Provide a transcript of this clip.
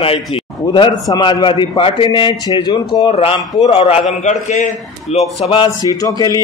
बनाई थी। उधर समाजवादी पार्टी ने 6 जून को रामपुर और आजमगढ़ के लोकसभा सीटों के लिए।